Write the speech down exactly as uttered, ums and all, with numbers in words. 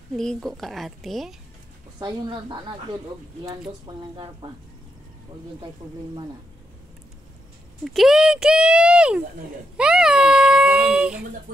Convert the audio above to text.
Ligo ka, ate. Sayon lang ta na jud og iandos pang nanggarpa. O yun tay problema na. King! King! Hi!